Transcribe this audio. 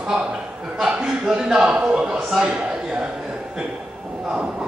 Partner. I didn't know, I thought I'd got to say that, yeah. Oh.